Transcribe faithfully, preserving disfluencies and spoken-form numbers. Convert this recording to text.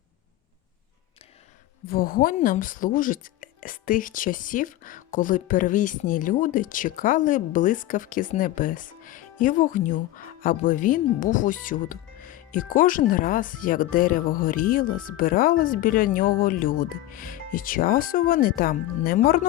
Вогонь нам служить з тих часів, коли первісні люди чекали блискавки з небес і вогню, аби він був усюди. І кожен раз, як дерево горіло, збирались біля нього люди, і часу вони там не марнували.